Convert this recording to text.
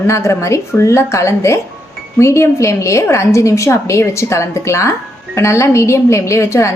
ஒன்றாகிற மாதிரி ஃபுல்லாக கலந்து மீடியம் ஃப்ளேம்லேயே ஒரு 5 நிமிஷம் அப்படியே வச்சு கலந்துக்கலாம். இப்போ நல்லா மீடியம் ஃப்ளேம்லேயே வச்சு ஒரு